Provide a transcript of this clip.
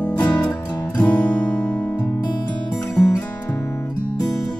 (no speech)